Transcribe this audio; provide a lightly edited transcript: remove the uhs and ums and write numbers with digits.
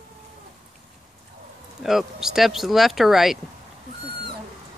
Oh, steps left or right? This is left.